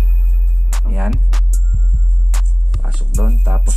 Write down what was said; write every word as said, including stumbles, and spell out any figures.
Ayan. Pasok doon. Tapos